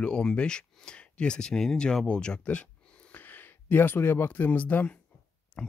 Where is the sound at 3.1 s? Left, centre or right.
Left.